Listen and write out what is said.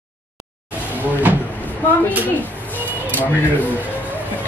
मामी की। मामी की।